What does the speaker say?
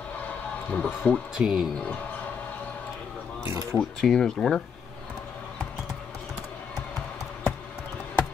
Number 14. Number 14 is the winner.